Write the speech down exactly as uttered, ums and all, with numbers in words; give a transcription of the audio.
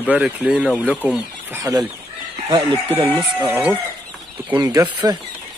يبارك لينا ولكم في حلالكم. هقلب كده المسقة اهو تكون جافة.